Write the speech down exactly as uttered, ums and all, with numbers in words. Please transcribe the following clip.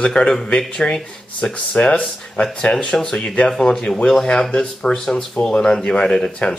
A card of victory, success, attention. So you definitely will have this person's full and undivided attention.